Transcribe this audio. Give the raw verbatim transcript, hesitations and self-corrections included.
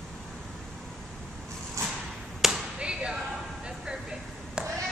There you go. That's perfect.